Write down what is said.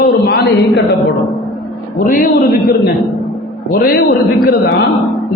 ஒரு மாளிகை கட்டப்படும். ஒரே ஒரு திக்ருங்க, ஒரே ஒரு திக்ரு தான்.